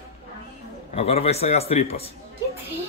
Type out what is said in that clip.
Agora vai sair as tripas. Que tripa?